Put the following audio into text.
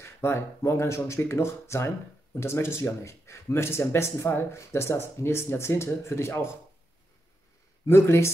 Weil morgen kann es schon spät genug sein und das möchtest du ja nicht. Du möchtest ja im besten Fall, dass das die nächsten Jahrzehnte für dich auch möglichst